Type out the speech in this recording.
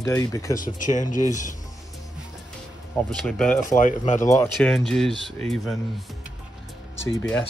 Because of changes. Obviously Betaflight have made a lot of changes, even TBS